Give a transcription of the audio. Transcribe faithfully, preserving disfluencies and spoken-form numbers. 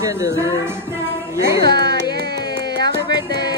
Candle. Aywa! Yay! Happy birthday!